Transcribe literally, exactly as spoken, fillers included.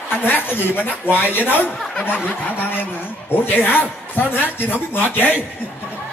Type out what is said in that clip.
Anh hát cái gì mà anh hát hoài vậy đó? Em đang diễn tả ba em hả? Ủa vậy hả? Sao anh hát gì không biết mệt vậy?